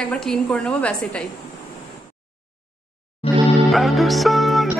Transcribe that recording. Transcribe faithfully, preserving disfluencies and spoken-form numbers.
একবার ক্লিন করে নেবো, ব্যাস এটাই। Pas de soleil.